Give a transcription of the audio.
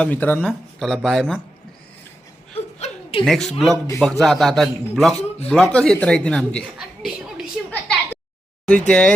मित्रांनो, चला बाय. मग नेक्स्ट ब्लॉग बघजा. आता आता ब्लॉगच येत राहतील आमचे. इथे.